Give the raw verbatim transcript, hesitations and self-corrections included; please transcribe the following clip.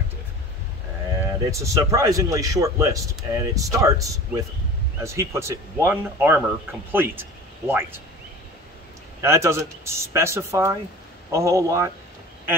And it's a surprisingly short list, and it starts with, as he puts it, one armor complete light. Now that doesn't specify a whole lot.